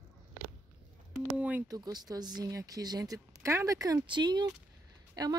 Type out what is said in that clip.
Muito gostosinho aqui, gente. Cada cantinho é uma